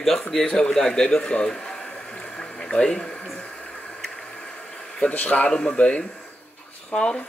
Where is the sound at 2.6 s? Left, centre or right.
Centre.